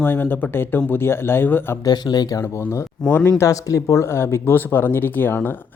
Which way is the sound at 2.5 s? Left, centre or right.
Left.